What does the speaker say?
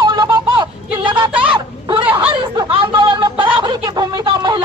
उन लोगों को कि लगातार पूरे हर इस आंदोलन में बराबरी की भूमिका महिला।